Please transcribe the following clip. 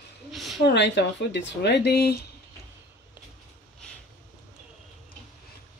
All right, our food is ready.